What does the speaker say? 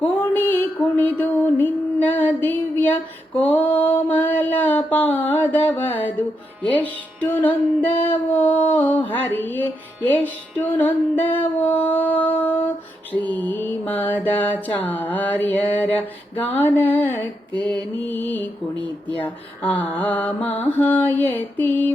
ಕುಣಿ ಕುಣಿದು ನಿನ್ನ ದಿವ್ಯ ಕೋಮಲ ಪಾದವದು ಎಷ್ಟು ನೊಂದವೋ ಹರಿಯೇ, ಎಷ್ಟು ನೊಂದವೋ. ಶ್ರೀಮದಾಚಾರ್ಯರ ಗಾನಕ್ಕೆ ನೀ ಕುಣಿತ್ಯ ಆ ಮಹಾಯತಿ.